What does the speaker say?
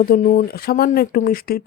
নুন, সামান্য একটু মিষ্টি।